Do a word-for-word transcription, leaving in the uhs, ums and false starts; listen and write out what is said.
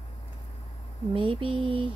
Maybe.